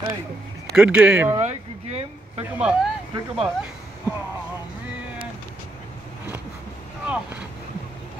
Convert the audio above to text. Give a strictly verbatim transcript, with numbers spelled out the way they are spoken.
Hey. Good game. All right, good game. Pick him up. Pick him up. Oh, man. Oh.